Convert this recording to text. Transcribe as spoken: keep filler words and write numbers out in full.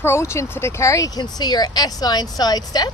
Approach into the car, you can see your S-line side step.